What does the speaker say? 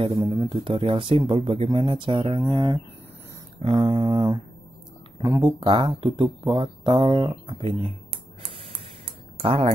Ya teman-teman, tutorial simple bagaimana caranya membuka tutup botol apa ini, kaleng.